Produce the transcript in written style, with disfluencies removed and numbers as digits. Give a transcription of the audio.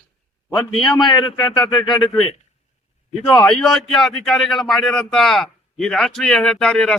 ಒಂದ್ ನಿಯಮ ಇರುತ್ತೆ ಅಂತ ತಿಳ್ಕೊಂಡಿದ್ವಿ. ಇದು ಅಯೋಗ್ಯ ಅಧಿಕಾರಿಗಳು ಮಾಡಿರಂತ ಈ ರಾಷ್ಟ್ರೀಯ ಹೆದ್ದಾರಿ.